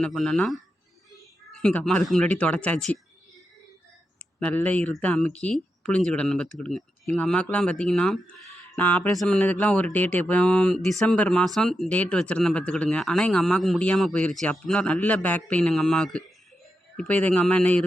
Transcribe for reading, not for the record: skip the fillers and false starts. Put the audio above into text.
என்ன பண்ணேன்னா, எங்கள் அம்மா அதுக்கு முன்னாடி தொடச்சாச்சு. நல்லா இருத்து அமுக்கி புழிஞ்சு விடணும் பார்த்துக்கிடுங்க. எங்கள் அம்மாக்கெலாம் பார்த்திங்கன்னா, நான் ஆப்ரேஷன் பண்ணதுக்கெலாம் ஒரு டேட் எப்போ டிசம்பர் மாதம் டேட் வச்சுருந்தேன் பார்த்துக்கிடுங்க. ஆனால் எங்கள் அம்மாவுக்கு முடியாமல் போயிருச்சு. அப்படின்னா நல்ல பேக் பெயின் எங்கள் அம்மாவுக்கு. இப்போ இது எங்கள் அம்மா என்ன.